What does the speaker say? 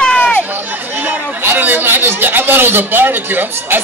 I didn't even, I thought it was a barbecue. I